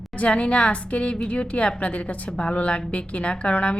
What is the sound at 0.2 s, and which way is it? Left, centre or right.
A woman's voice, left.